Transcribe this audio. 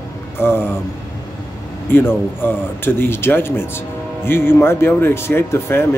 To these judgments. You might be able to escape the famine.